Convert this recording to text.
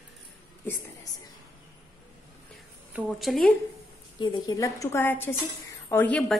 इस तरह से। तो चलिए, ये देखिए लग चुका है अच्छे से। और ये।